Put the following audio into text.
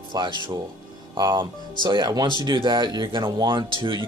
Flashtool. So yeah, once you do that, you're gonna want to, you